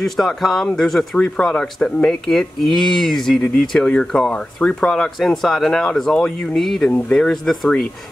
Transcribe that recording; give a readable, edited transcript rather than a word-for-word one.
Juice.com, those are three products that make it easy to detail your car. Three products inside and out is all you need, and there's the three.